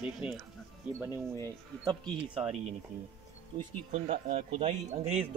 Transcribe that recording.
देख रहे हैं ये बने हुए हैं, ये तब की ही सारी ये निकली है। तो इसकी खुदाई अंग्रेज़।